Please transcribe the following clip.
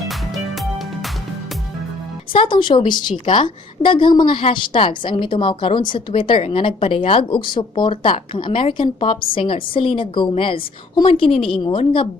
Sa atong showbiz chika, daghang mga hashtags ang mitumaw karon sa Twitter nga nagpadayag og suporta kang American pop singer Selena Gomez human kini niingon nga.